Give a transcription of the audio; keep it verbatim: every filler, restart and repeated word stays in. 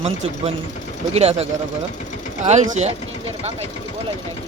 મનસુખભાઈ બગડ્યા છે કરો કરો હાલ છે. વરસાદની અંદર બાકાજી બોલાવી નાખી.